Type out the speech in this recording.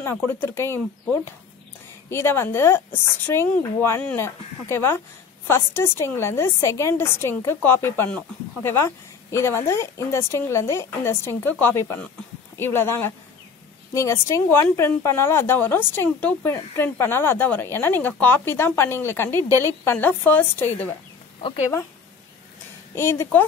நான் கொடுத்துருக்கேன் இன்புட். இதை வந்து ஸ்ட்ரிங் 1, ஓகேவா? ஃபஸ்ட்டு ஸ்ட்ரிங்லேருந்து செகண்ட் ஸ்ட்ரிங்க்கு காப்பி பண்ணும், ஓகேவா? இதை வந்து இந்த ஸ்ட்ரிங்லேருந்து இந்த ஸ்ட்ரிங்க்கு காப்பி பண்ணும். இவ்வளோதாங்க. நீங்கள் ஸ்ட்ரிங் 1 பிரிண்ட் பண்ணாலும் அதான் வரும், ஸ்ட்ரிங் 2 பிரிண்ட் பண்ணாலும் அதான் வரும். ஏன்னா நீங்கள் காப்பி தான் பண்ணீங்களுக்காண்டி டெலிட் பண்ணல ஃபர்ஸ்ட் இதுவை, ஓகேவா? இதுக்கும்.